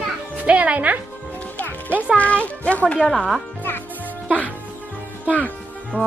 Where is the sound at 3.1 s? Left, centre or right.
Centre.